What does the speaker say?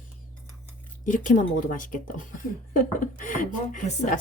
이렇게만 먹어도 맛있겠다. 그리고 버섯.